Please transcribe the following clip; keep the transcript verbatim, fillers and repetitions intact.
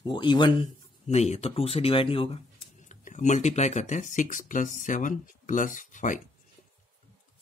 वो इवन नहीं है तो टू से डिवाइड नहीं होगा। मल्टीप्लाई करते हैं six plus seven plus five.